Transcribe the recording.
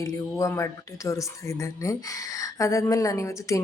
ಇಲ್ಲಿ ಹೂವು ಮಾಡಿಬಿಟ್ಟು ತೋರಿಸ್ತಾ ಇದ್ದಾನೆ. ಅದಾದಮೇಲೆ ನಾನಿವತ್ತು ತಿಂಡಿ.